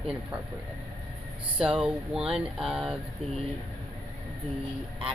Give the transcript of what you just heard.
inappropriate. So one of the